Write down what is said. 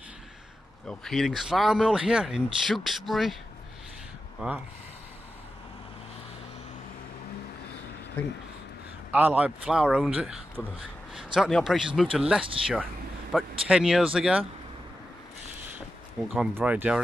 The Healings Flour Mill here in Tewkesbury. Wow. I think Allied Flour owns it, but certainly operations moved to Leicestershire about 10 years ago. All gone very derelict.